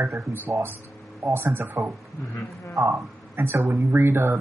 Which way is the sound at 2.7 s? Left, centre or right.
Right.